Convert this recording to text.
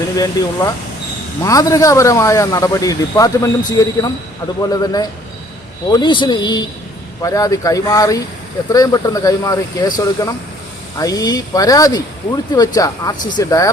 അതിനുവേണ്ടിയുള്ള മാതൃകാപരമായ നടപടി ഡിപ്പാർട്ട്മെന്റും സ്വീകരിക്കണം. അതുപോലെ തന്നെ പോലീസിന് ഈ പരാതി കൈമാറി, എത്രയും പെട്ടെന്ന് കൈമാറി കേസെടുക്കണം. ഈ പരാതി പൂഴ്ത്തിവെച്ച RCC.